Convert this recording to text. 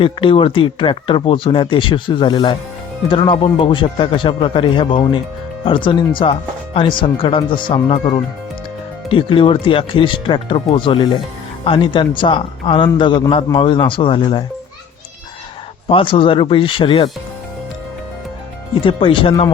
टेकडीवरती tractor पोहोचवण्यात यशस्वी झालेला आहे. मित्रांनो, आपण बघू शकता कशा प्रकारे ह्या भाऊने अडचणींचा आणि संकटांचा सामना करून टेकडीवरती अखेरीस ट्रॅक्टर पोहोचवलेले आहे आणि त्यांचा आनंद गगनात मावेनासा झालेला आहे. 5000 रुपयाची शर्यत इथे पैशांना.